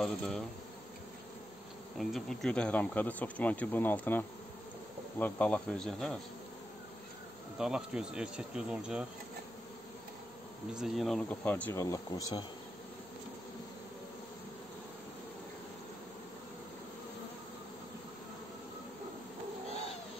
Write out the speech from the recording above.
İndi bu gödək ramkadır. Çox güman ki, bunun altına bunlar dalaq verəcəklər. Dalaq göz, erkək göz olacaq. Biz də yenə onu qoparacağıq, Allah qoysa.